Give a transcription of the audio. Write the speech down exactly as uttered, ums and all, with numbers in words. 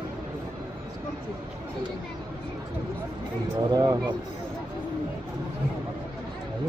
जा रहा।